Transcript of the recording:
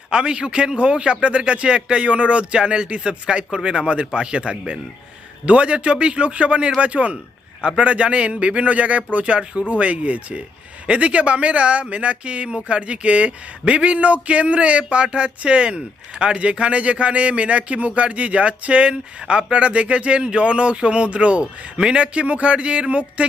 আমি সুখেন ঘোষ, আপনাদের কাছে একটাই অনুরোধ, চ্যানেলটি সাবস্ক্রাইব করবেন, আমাদের পাশে থাকবেন। 2024 লোকসভা নির্বাচন, আপনারা জানেন বিভিন্ন জায়গায় প্রচার শুরু হয়ে গিয়েছে। এদিকে বামেরা মীনাক্ষী মুখার্জিকে বিভিন্ন কেন্দ্রে পাঠাচ্ছেন, আর যেখানে যেখানে মীনাক্ষী মুখার্জি যাচ্ছেন আপনারা দেখেছেন জনসমুদ্র। মীনাক্ষী মুখার্জির মুখ থেকে।